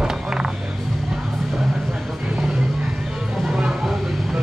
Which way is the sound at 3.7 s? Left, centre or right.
Centre.